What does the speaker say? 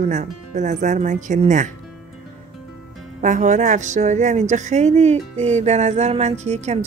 به نظر من که نه. بهار افشاری هم اینجا خیلی به نظر من که یکم.